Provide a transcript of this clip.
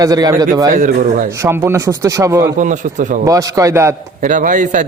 গাভীটা তো ভাই গরু ভাই, সম্পূর্ণ সুস্থ সবল। সম্পূর্ণ সুস্থ সবল। বয়স কয় দাঁত? এটা ভাই 4।